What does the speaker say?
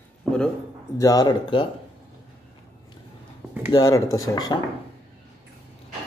ഒരു ജാറെടുക്കുക. ജാറെടുത്ത ശേഷം